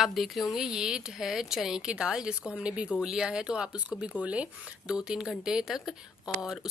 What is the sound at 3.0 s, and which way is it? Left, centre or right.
Speech, centre.